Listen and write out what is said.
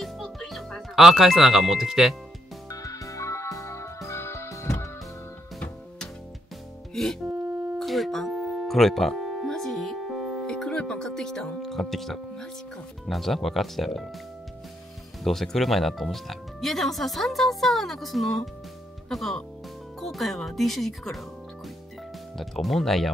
あ、返さなんか持ってきて。え、黒いパン？黒いパン。マジ？え、黒いパン買ってきたん？買ってきた。マジか。なんとなく分かってたよ。どうせ来る前だと思ってたよ。いやでもさ、散々さ、なんかその、なんか、後悔は電車で行くからとか言って。だって思んないやん。